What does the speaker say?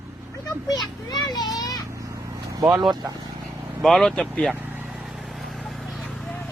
มันก็เปียกอยู่แล้วแหละ บอรถอ่ะ บอรถจะเปียก